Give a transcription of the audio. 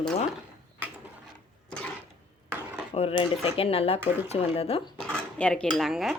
விடுவோம். ஒரு 2 செகண்ட் நல்லா கொதித்து வந்ததும் இறக்கிடலாங்க.